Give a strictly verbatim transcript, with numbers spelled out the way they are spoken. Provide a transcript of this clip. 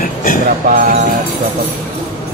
Berapa berapa?